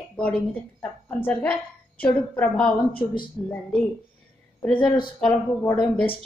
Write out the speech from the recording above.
Body మీద తప్పనిసరిగా చెడు ప్రభావం చూపిస్తుందండి. Preserves కలపకపోవడం best.